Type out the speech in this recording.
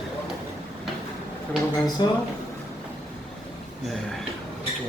들어가서 네, 이렇게.